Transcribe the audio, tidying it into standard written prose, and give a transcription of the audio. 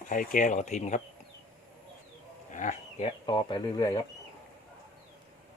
ไข่แก่เราทิมครับ แกะต่อไปเรื่อยๆครับ